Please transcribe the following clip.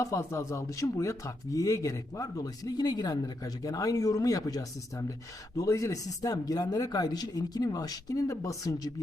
Fazla azaldığı için buraya takviyeye gerek var. Dolayısıyla yine girenlere kayacak. Yani aynı yorumu yapacağız sistemde. Dolayısıyla sistem girenlere kaydığı için N2'nin ve H2'nin de basıncı.